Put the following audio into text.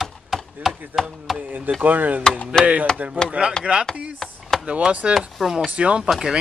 Dile que está en the corner del Por mercado. Gratis, le voy a hacer promoción para que vengan.